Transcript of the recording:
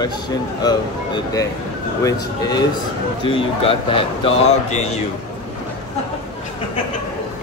Question of the day, which is, do you got that dog in you?